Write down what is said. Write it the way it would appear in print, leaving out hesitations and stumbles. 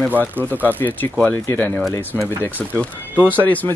मैं बात करूँ तो काफ़ी अच्छी क्वालिटी रहने वाली है, इसमें भी देख सकते हो। तो सर इसमें